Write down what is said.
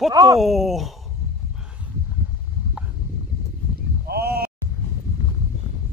Poto!